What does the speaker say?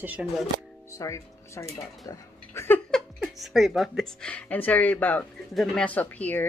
Well, sorry about this, and sorry about the mess up here.